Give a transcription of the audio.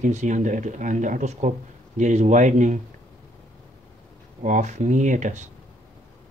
Can see on the otoscope there is widening of meatus.